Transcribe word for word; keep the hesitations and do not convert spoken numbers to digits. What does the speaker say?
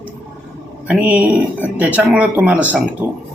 आणि त्याच्यामुळं तुम्हाला सांगतो.